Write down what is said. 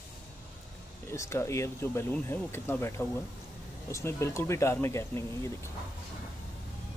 इसका एयर जो बैलून है वो कितना बैठा हुआ है, उसमें बिल्कुल भी टायर में गैप नहीं है। ये देखिए।